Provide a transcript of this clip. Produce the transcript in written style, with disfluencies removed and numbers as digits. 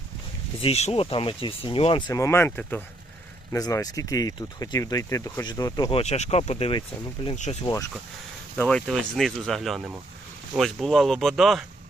Зійшло там оті всі нюанси, моменти, то не знаю, скільки її тут. Хотів дойти хоч до того чашка подивитися, ну, блін, щось важко. Давайте ось знизу заглянемо. Ось була лобода.